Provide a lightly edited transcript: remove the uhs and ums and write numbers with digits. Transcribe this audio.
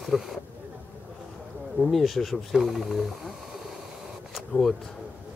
Уменьши, чтобы все увидели. Вот.